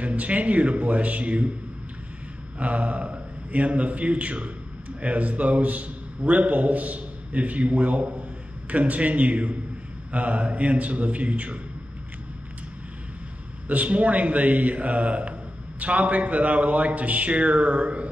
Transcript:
Continue to bless you in the future as those ripples, if you will, continue into the future. This morning, the topic that I would like to share